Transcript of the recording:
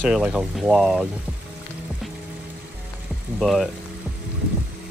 Like a vlog, but.